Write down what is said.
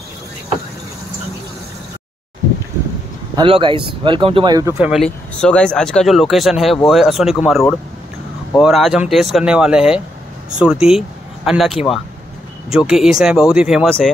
Hello guys, welcome to my YouTube family. So guys, आज का जो लोकेशन है वो है अश्विनी कुमार रोड और आज हम टेस्ट करने वाले हैं सुरती अंडा कीमा, जो कि इस समय बहुत ही फेमस है।